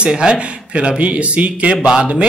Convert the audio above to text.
से है। फिर अभी इसी के बाद में।